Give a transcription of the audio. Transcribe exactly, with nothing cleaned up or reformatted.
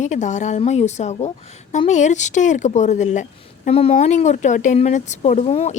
தாராளமாக யூஸ் ஆகும். நம்ம எரிச்சிட்டே இருக்க போகிறதில்ல. நம்ம மார்னிங் ஒரு டென் மினிட்ஸ் போடுவோம்.